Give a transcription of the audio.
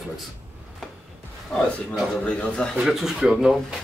Flex. No, jesteśmy na dobrej drodze. Także cóż, Piotr, no.